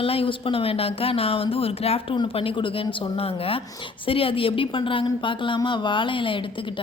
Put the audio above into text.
எல்லாம் யூஸ் பண்ண வேண்டாம்க்கா, நான் வந்து ஒரு கிராஃப்ட் ஒன்று பண்ணி கொடுக்கேன்னு சொன்னாங்க. சரி, அது எப்படி பண்ணுறாங்கன்னு பார்க்கலாமா? வாழை இலை எடுத்துக்கிட்டாங்க.